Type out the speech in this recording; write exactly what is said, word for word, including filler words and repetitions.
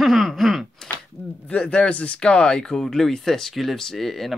There is this guy called Louis Thisk who lives in